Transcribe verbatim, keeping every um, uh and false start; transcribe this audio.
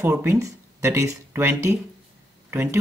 Four pins, that is twenty, twenty.